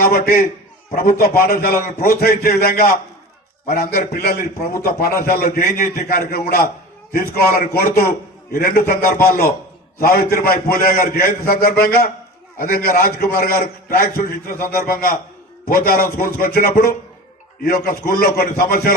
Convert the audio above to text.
కాబట్టి ప్రభుత్వ పాఠశాలలను ప్రోత్సహించే విధంగా మరి అందరి పిల్లల్ని ప్రభుత్వ పాఠశాలలో జాయిన్ చేయించే కార్యక్రమం కూడా తీసుకోవాలని కోరుతూ ఈ రెండు సందర్భాల్లో సావిత్రిబాయి పూలే గారి జయంతి సందర్భంగా, అదేవిధంగా రాజ్ కుమార్ గారు ట్రాక్ సూట్ ఇచ్చిన సందర్భంగా పోతారం స్కూల్స్కి వచ్చినప్పుడు ఈ యొక్క స్కూల్లో కొన్ని సమస్యలు.